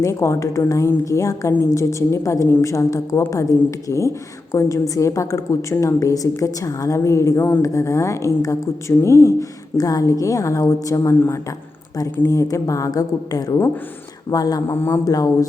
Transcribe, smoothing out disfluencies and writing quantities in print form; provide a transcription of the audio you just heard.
8:45కి, అక్కడి నుంచి వచ్చింది 10 నిమిషాలు తక్కువ 10ంటికి. కొంచెం సేపు అక్కడ కూర్చున్నాం. బేసిక్గా చాలా వేడిగా ఉంది కదా, ఇంకా కూర్చుని గాలికి అలా వచ్చామన్నమాట. పరికిణి అయితే బాగా కుట్టారు. వాళ్ళ అమ్మమ్మ బ్లౌజ్.